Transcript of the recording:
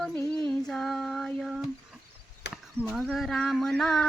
जाय. मग रामना.